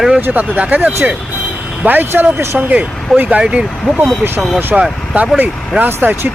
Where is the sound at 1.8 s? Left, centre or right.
Right; by 3.6 s centre.